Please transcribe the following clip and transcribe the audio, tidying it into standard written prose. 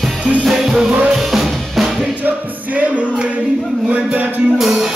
To save the horse, picked up a samurai, went back to work.